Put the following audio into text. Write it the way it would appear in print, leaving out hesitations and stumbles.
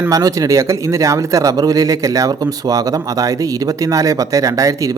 മനോജ് നെടിയാക്കൽ. ഇന്ന് രാവിലത്തെ റബ്ബർ വിലയിലേക്ക് എല്ലാവർക്കും സ്വാഗതം. അതായത് 24/10/2025.